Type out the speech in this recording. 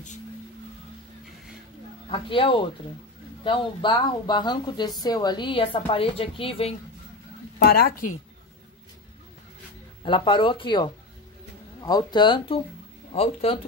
Aqui é outra. Então, o barranco desceu ali e essa parede aqui vem parar aqui. Ela parou aqui, ó. Olha o tanto.